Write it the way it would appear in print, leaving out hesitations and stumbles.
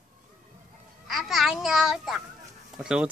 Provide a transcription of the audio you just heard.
אבא, אני לא רוצה. את לא רוצה?